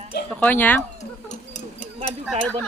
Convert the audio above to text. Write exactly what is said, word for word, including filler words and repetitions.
ค่อยๆย่าง บ้านอยู่ไกลบ่